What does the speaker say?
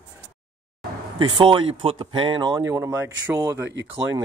Before you put the pan on, you want to make sure that you clean the